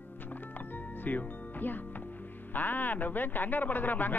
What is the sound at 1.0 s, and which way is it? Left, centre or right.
A man's voice, left.